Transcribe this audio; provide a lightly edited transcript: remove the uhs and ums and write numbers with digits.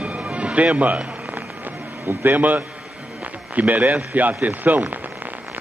Um tema que merece a atenção.